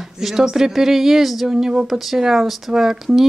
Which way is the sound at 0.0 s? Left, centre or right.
Centre.